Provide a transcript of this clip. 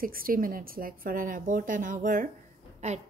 60 minutes, like for about an hour at